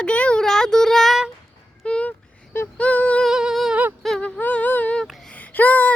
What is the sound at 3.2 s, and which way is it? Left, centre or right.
Music, centre.